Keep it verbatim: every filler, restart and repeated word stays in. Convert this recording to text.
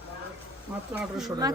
মাত্র আঠারোশো টাকা।